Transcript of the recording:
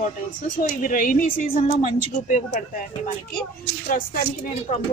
Bottles. So ఇవి rainy సీజన్లో మంచిగా ఉపయోగపడతాయండి మనకి. ప్రస్తుతానికి నేను.